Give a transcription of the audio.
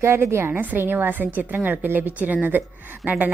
സ്വീകാര്യതയാണ് ശ്രീനിവാസൻ ചിത്രങ്ങൾക്ക് ലഭിച്ചിരുന്നത്. നടൻ.